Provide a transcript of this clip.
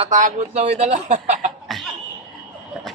Takot sa dalawa.